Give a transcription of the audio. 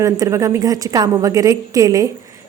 नंतर बघा मी घरचे कामं वगैरे केले.